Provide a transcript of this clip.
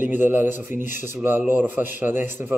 Limite dell'area, adesso finisce sulla loro fascia destra.